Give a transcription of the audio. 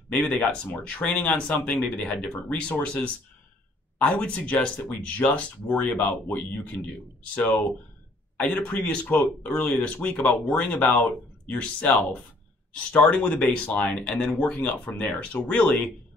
Maybe they got some more training on something. Maybe they had different resources. I would suggest that we just worry about what you can do. So I did a previous quote earlier this week about worrying about yourself, starting with a baseline and then working up from there. So really,